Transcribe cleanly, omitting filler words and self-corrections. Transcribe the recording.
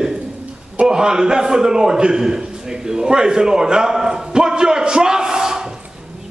Oh, hallelujah. That's what the Lord gives you. Thank you, Lord. Praise the Lord. Huh? Put your trust.